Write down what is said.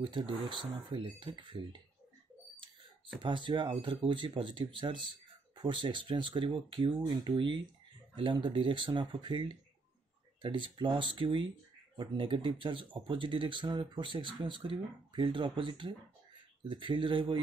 With the direction of electric field. So first ଯିବା, ଆଉ ଥରେ କହୁଛି, positive charge force experience କରିବ Q into E along the direction of a field, that is plus QE, but negative charge opposite direction ରେ force experience କରିବ, field ର opposite ରେ। ଯଦି field ରହିବ।